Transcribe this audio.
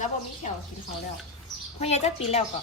แล้วบ่มีแขวกินเขาแล้ว พ่อใหญ่จักปีแล้วก็